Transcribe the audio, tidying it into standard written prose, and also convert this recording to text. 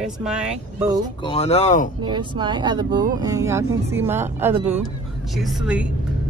There's my boo. What's going on? There's my other boo, and you all can see my other boo. She's asleep.